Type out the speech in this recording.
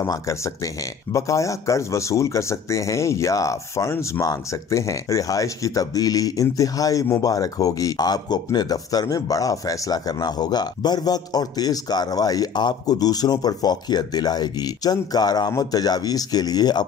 जमा कर सकते हैं, बकाया कर्ज वसूल कर सकते हैं या फंड्स मांग सकते हैं। रिहाइश की तब्दीली इंतहाई मुबारक होगी। आपको अपने दफ्तर में बड़ा फैसला करना होगा। बर वक्त और तेज कार्रवाई आपको दूसरों पर फौकियत दिलाएगी। चंद कारामद तजावीज़ के लिए।